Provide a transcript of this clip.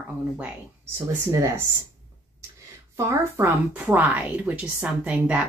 Own way. So listen to this. Far from pride, which is something that